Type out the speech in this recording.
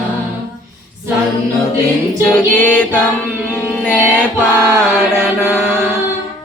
సన్నుతించు గీతం నే పాడనా.